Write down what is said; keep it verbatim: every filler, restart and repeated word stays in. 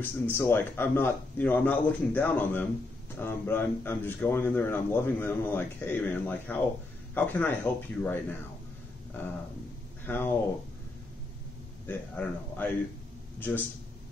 And so like, I'm not, you know, I'm not looking down on them, um, but I'm, I'm just going in there and I'm loving them. I'm like, hey man, like how, how can I help you right now? Um, how, yeah, I don't know. I just.